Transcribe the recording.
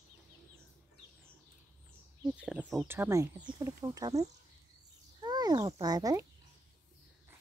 He's got a full tummy. Have you got a full tummy? Hi, old baby.